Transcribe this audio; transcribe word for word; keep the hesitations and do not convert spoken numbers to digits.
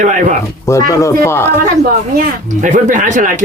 ไปพ่อ เปิดมาโลดพ่อ ว่าท่านบอกเนี่ย ให้เพิ่นไปหาฉลาก